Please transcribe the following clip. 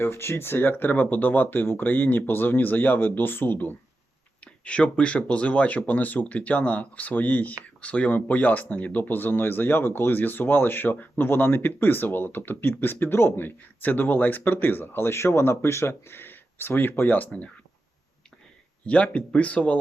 Вчіться, як треба подавати в Україні позовні заяви до суду. Що пише позивач Опанасюк Тетяна в своєму поясненні до позовної заяви, коли з'ясувала, що вона не підписувала, тобто підпис підробний, це довела експертиза. Але що вона пише в своїх поясненнях? Я підписувала.